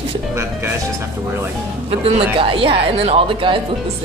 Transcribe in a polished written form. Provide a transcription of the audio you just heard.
But guys just have to wear like. But then the guy, yeah, and then all the guys look the same.